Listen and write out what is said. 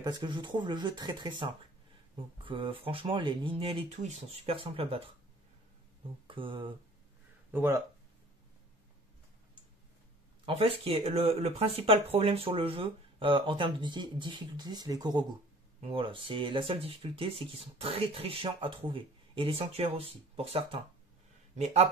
Parce que je trouve le jeu très très simple. Donc franchement, les Lynel et tout, ils sont super simples à battre. Donc voilà. En fait, ce qui est le principal problème sur le jeu, en termes de difficulté, c'est les Korogu. Donc voilà, c'est la seule difficulté, c'est qu'ils sont très très chiants à trouver. Et les sanctuaires aussi, pour certains. Mais